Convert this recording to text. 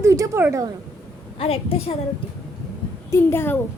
দুইটা পরোটা বানাও আর একটা সাদা রুটি, তিনটা খাবো।